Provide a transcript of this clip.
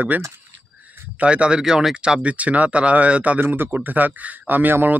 লাগবে। তাই তাদেরকে অনেক চাপ দিচ্ছি না, তারা তাদের মতো করতে থাক, আমি আমার মতো।